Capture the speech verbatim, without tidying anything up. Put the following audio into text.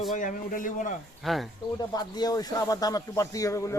ভাই আমি ওটা নিবো না। হ্যাঁ। তো ওটা বাদ দিয়ে ওই সব আবার দাম একটু বাড়তেই হবে বলে।